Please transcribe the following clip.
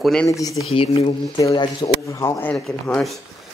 Konijnen die zitten hier nu momenteel. Ja, die zitten overal eigenlijk in huis.